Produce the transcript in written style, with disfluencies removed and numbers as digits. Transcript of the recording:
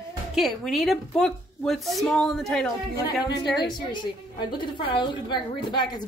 Okay, we need a book with small in the title. Can you look downstairs? Seriously. I look at the front, I look at the back, I read the back. It's